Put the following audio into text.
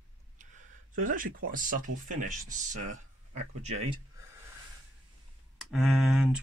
So it's actually quite a subtle finish, this Aquajade. And